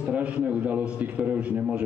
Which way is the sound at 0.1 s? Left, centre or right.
Right.